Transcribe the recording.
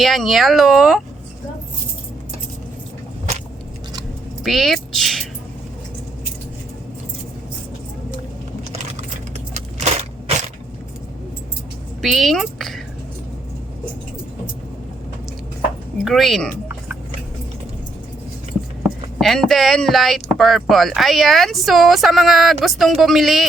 Ayan, yellow, peach, pink, green. And then light purple. Ayan, so sa mga gustong bumili,